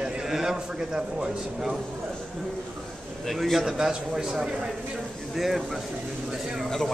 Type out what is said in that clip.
You never forget that voice, you know? You got the best voice ever. Your dad must have been listening.